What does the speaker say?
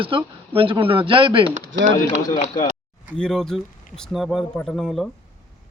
ముగించుకుంటున్నాను. జై భీమ్. ఈరోజు హుస్నాబాద్ పట్టణంలో.